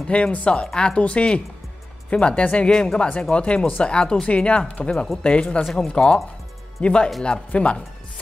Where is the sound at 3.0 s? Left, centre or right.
Left.